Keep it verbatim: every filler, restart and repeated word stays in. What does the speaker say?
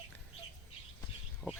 โอเค